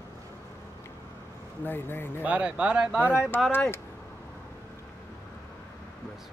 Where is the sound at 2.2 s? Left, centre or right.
Centre.